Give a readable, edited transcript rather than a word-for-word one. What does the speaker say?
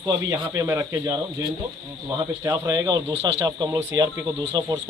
को अभी यहाँ पे मैं रख के जा रहा हूँ जैन, तो वहाँ पे स्टाफ रहेगा और दूसरा स्टाफ को हम लोग सीआरपी को दूसरा फोर्स।